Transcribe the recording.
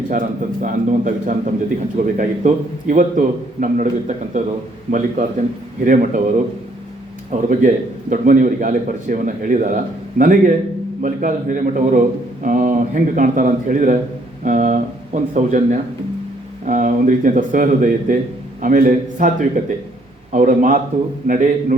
ವಿಚಾರ ಅಂತ ಅನ್ನುವಂಥ ವಿಚಾರ ತಮ್ಮ ಜೊತೆಗೆ ಹಂಚ್ಕೋಬೇಕಾಗಿತ್ತು. ಇವತ್ತು ನಮ್ಮ ನಡುವೆ ಇರ್ತಕ್ಕಂಥದ್ದು ಮಲ್ಲಿಕಾರ್ಜುನ್ ಹಿರೇಮಠ ಅವರು. ಅವ್ರ ಬಗ್ಗೆ ದೊಡ್ಡ ಮನೆಯವರಿಗೆ ಆಗಲೇ ಪರಿಚಯವನ್ನು ಹೇಳಿದಾರ. ನನಗೆ ಮಲ್ಲಿಕಾರ್ಜುನ್ ಹಿರೇಮಠ ಅವರು ಹೆಂಗೆ ಕಾಣ್ತಾರ ಅಂತ ಹೇಳಿದರೆ, ಒಂದು ಸೌಜನ್ಯ, ಒಂದು ರೀತಿಯಂಥ ಸಹೃದಯತೆ, ಆಮೇಲೆ ಸಾತ್ವಿಕತೆ, ಅವರ ಮಾತು, ನಡೆ, ನುಡಿ.